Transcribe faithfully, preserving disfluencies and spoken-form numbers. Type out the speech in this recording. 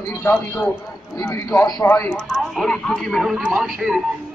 নির্যাতিত, নিপীড়িত, অসহায়, গরিব দুঃখী মেহনতি মানুষের।